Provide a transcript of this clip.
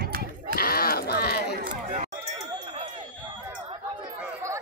Oh my.